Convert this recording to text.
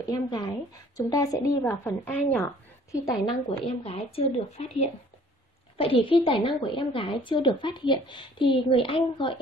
Em gái. Chúng ta sẽ đi vào phần A nhỏ, khi tài năng của em gái chưa được phát hiện. Vậy thì khi tài năng của em gái chưa được phát hiện thì người anh gọi.